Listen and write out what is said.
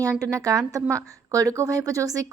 అంటున్న కాంతమ్మ కొడుకు వైపు చూసి.